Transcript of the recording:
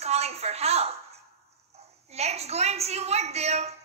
Calling for help. Let's go and see what they're